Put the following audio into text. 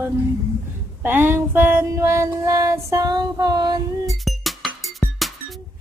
แปรงฟันวันละสองหน